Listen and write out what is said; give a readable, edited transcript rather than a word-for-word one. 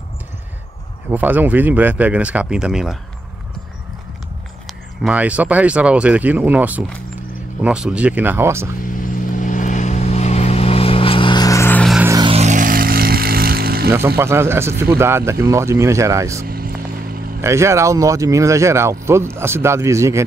Eu vou fazer um vídeo em breve pegando esse capim também lá. Mas só para registrar para vocês aqui o nosso dia aqui na roça. Nós estamos passando essa dificuldade aqui no norte de Minas Gerais. É geral, no norte de Minas é geral. Toda a cidade vizinha que a gente